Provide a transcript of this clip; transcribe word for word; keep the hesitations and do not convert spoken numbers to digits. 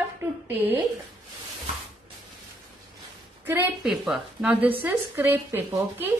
Have to take crepe paper. Now this is crepe paper, okay?